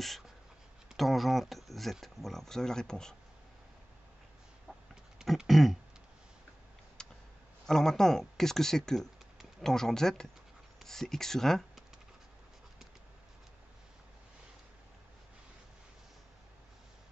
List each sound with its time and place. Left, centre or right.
0.9 s speech: centre
5.2 s speech: centre
7.0 s a sound: centre
7.6 s speech: centre